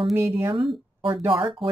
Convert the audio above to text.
medium or dark,